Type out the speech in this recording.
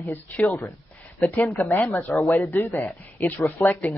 His children. The Ten Commandments are a way to do that. It's reflecting